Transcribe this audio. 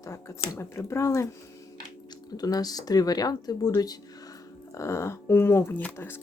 Так, а це ми прибрали. Тут у нас три варіанти будуть умовні, так сказати.